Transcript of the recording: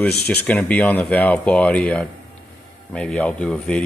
Is just going to be on the valve body. Maybe I'll do a video.